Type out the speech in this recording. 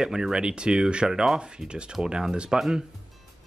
When you're ready to shut it off, you just hold down this button.